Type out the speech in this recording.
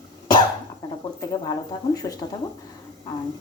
আপনারা প্রত্যেকে ভালো থাকুন, সুস্থ থাকুন। আর।